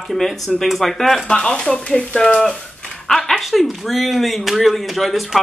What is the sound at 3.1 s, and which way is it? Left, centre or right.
Speech, centre.